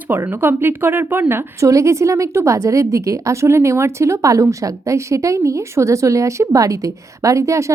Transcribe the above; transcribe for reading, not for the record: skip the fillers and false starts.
পড়ানো কমপ্লিট করার পর না চলে গেছিলাম একটু বাজারের দিকে। আসলে নেওয়ার ছিল পালং শাক, তাই সেটাই নিয়ে সোজা চলে আসি বাড়িতে। বাড়িতে আসার